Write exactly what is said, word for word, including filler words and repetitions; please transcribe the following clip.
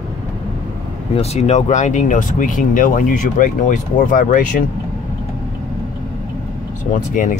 You'll see no grinding, no squeaking, no unusual brake noise or vibration. So once again,